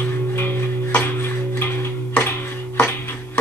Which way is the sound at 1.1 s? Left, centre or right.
Left.